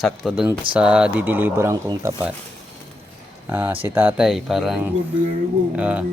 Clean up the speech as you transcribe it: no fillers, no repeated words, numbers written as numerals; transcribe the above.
Sakto dun sa dideliveran kong tapat. Si tatay parang.